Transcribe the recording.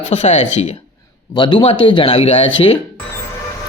ફસાયા છીએ. વધુમાં તે જણાવી રહ્યા છે.